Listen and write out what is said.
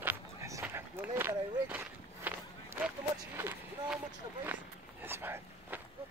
Yes, man. You labor, I wait. Not too much here. You know how much the price? Yes, man.